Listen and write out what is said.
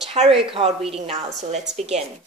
Tarot card reading now, so let's begin.